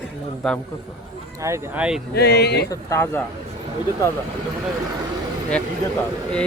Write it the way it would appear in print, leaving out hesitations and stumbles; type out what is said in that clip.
দাম কত? তাজা, ওইটা তাজা, ওইটা মনে হয়।